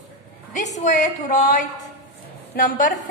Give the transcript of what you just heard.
This way to write number.